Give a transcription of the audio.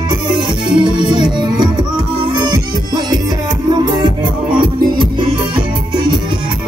ช่วยเสกคาถา ให้แฟนน้องแม่ตอนนี้